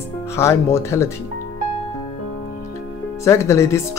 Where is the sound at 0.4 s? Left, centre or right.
Centre.